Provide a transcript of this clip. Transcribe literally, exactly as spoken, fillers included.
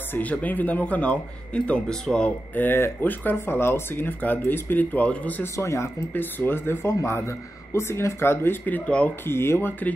Seja bem-vindo ao meu canal. Então, pessoal, é, hoje eu quero falar o significado espiritual de você sonhar com pessoas deformadas. O significado espiritual que eu acredito.